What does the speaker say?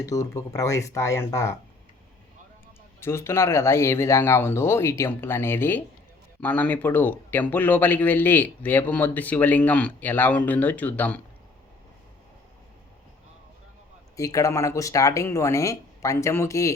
తూర్పుకు ప్రవహిస్తాయంట. చూస్తున్నారు కదా ఏ విధంగా ఉందో ఈ టెంపుల్ అనేది. మనం ఇప్పుడు టెంపుల్ లోపలికి వెళ్ళి వేపమొద్దు శివలింగం ఎలా ఉంటుందో చూద్దాం. ఇక్కడ మనకు స్టార్టింగ్లోనే పంచముఖి.